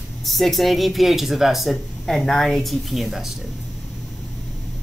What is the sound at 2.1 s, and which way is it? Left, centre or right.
Speech, centre.